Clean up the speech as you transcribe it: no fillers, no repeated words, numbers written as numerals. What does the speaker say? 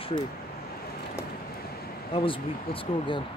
Tree. That was weak. Let's go again.